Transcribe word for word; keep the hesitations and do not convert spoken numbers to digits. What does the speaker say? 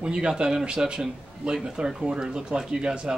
When you got that interception late in the third quarter, it looked like you guys had